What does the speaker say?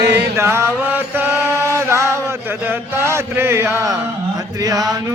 धावत धावत दत्तात्रेया अत्र्यानु.